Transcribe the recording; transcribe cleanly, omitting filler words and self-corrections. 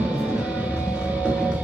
(no speech)